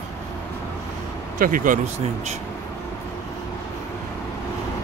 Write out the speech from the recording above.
Csak Ikarus nincs.